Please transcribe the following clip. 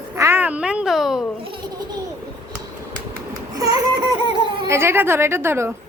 আম, mango. এই যে এটা ধরো, এটা ধরো।